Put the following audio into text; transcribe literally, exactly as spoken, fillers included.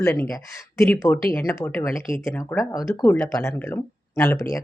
நீங்கள் திரி போட்டு எண்ணெய் போட்டு விளக்கேற்றினா கூட அதுக்கு உள்ள பலன்களும் நல்லபடியாக.